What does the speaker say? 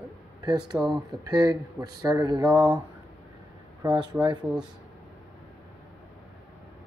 Pistol, the pig, which started it all, cross rifles.